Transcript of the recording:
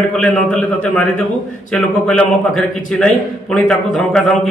କଲେ, ନଦେଲେ ତତେ ମାରିଦେବୁ। ସେ ଲୋକ କହିଲା ମୋ ପାଖରେ କିଛି ନାହିଁ। ପୁଣି ତାକୁ ଧମକା ଧମକି।